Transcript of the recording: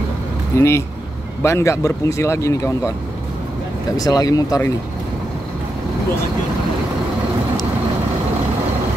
Ini ban nggak berfungsi lagi nih kawan-kawan. Nggak bisa lagi mutar ini.